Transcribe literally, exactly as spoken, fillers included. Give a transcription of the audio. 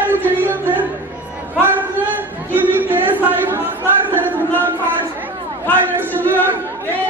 Yıldır farklı kimliklere sahip halklar tarafından paylaşılıyor ve